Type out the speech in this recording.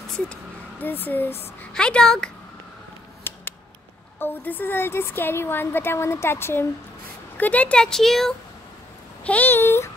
This is... Hi, dog! Oh, this is a little scary one, but I want to touch him. Could I touch you? Hey!